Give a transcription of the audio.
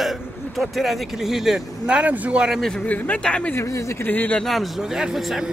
Mi tuɣa tirared ak Lhilal, nhar amezwar mi tebdid, mata ɛam i tebdid ak Lhilal, nhar amezwar, di 1900